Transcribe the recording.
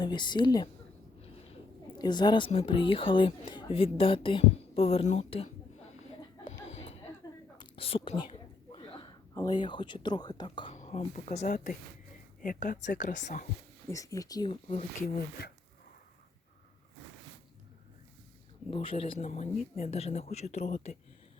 На весіллі. І зараз ми приїхали віддати, повернути сукні. Але я хочу трохи так вам показати, яка це краса і який великий вибір. Дуже різноманітний, я навіть не хочу трогати.